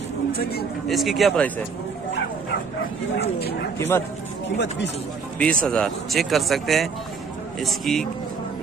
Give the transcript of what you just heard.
इसकी क्या प्राइस है? कीमत? कीमत 20,000। 20,000। चेक कर सकते हैं इसकी।